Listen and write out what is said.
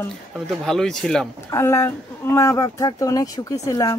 আমি তো ভালোই ছিলাম। আল্লাহ মা বাপ থাকতে অনেক সুখী ছিলাম।